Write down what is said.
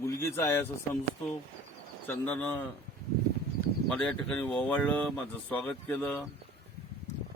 मुलगीच आहे असं समजतो. चंदानं मला या ठिकाणी ओवाळलं, माझं स्वागत केलं.